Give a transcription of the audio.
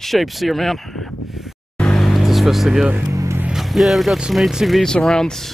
Shapes here, man. This Vestager. Yeah, we got some ATVs around.